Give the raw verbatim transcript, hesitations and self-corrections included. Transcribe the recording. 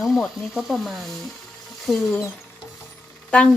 ทั้งหมดนี่ก็ประมาณคือ ตั้ง